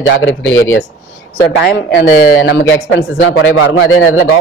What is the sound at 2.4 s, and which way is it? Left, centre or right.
Speech, left.